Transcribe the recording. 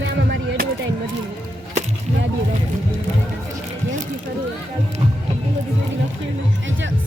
આમાં મારી એડવર્ટાઈઝ બધી યાદી રાખી. જ્યાંથી શરૂ ચાલુ બધી લખી.